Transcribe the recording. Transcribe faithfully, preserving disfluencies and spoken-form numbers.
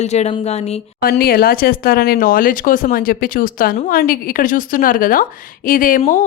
చేయడం కానీ, అన్నీ ఎలా చేస్తారనే నాలెడ్జ్ కోసం అని చెప్పి చూస్తాను. అండ్ ఇక్కడ చూస్తున్నారు కదా, ఇదేమో.